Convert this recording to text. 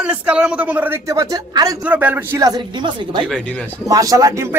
কালারের মধ্যে বন্ধুরা দেখতে পাচ্ছেন আরেক জোড়া ভেলভেট শিল আছে, ডিম আছে নাকি ভাই? জি ভাই, ডিম আছে। মাশাআল্লাহ, ডিম।